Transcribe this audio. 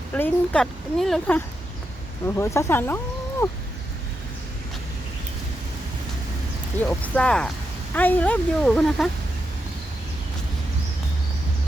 ลิ้นกัดนี่เลยค่ะ โอ้โหซาซาเนาะ โยบซ่า I love you นะคะ